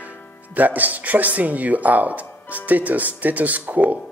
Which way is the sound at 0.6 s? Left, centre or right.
Right.